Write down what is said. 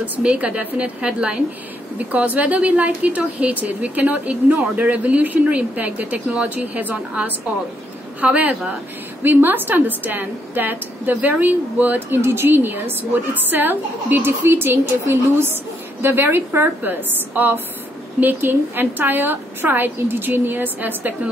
Make a definite headline, because whether we like it or hate it, we cannot ignore the revolutionary impact that technology has on us all. However, we must understand that the very word indigenous would itself be defeating if we lose the very purpose of making entire tribe indigenous as